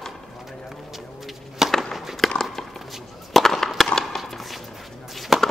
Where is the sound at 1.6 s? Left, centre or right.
Centre.